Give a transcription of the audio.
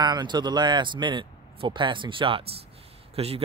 Until the last minute for passing shots, because you